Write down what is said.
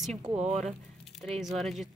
5 horas, 3 horas de